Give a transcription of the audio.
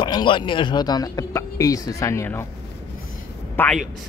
东光那时候当了113年了，8月。